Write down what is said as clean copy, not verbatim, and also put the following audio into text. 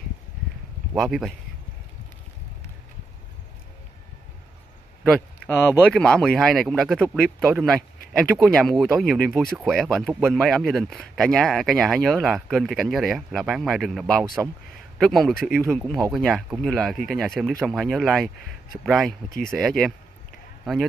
Quá biết vậy. Rồi, với cái mã 12 này cũng đã kết thúc clip tối hôm nay. Em chúc có nhà mùa tối nhiều niềm vui, sức khỏe và hạnh phúc bên mái ấm gia đình. Cả nhà hãy nhớ là kênh Cây Cảnh Giá Rẻ là bán mai rừng là bao sống. Rất mong được sự yêu thương ủng hộ cả nhà, cũng như là khi cả nhà xem clip xong hãy nhớ like, subscribe và chia sẻ cho em. Nhớ.